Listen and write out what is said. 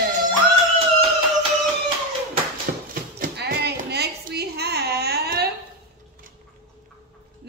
All right, next we have.